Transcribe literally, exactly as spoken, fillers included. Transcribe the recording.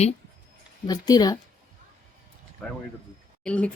ಬರ್ತೀರಾ? ಎಲ್ಲಿ?